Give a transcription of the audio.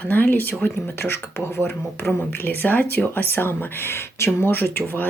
Каналі. Сьогодні ми трошки поговоримо про мобілізацію, а саме, чи можуть у вас